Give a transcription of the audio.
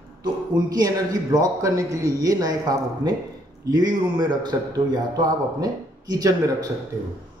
तो उनकी energy block करने के लिए ये नाइफ आप अपने लिविंग रूम में रख सकते हो या तो आप अपने किचन में रख सकते हो।